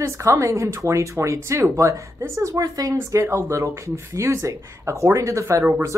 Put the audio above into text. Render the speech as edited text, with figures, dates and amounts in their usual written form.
Is coming in 2022, but this is where things get a little confusing. According to the Federal Reserve,